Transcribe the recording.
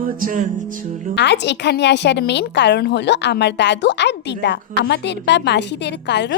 আজ এখানে আসার মেন কারণ হলো আমার দাদু আর দিদা। আমাদের বা মাসিদের কারোর।